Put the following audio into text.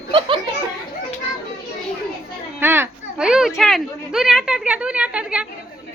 हा, अयो छान. दोन्ही हातात घ्या, दोन्ही हातात घ्या.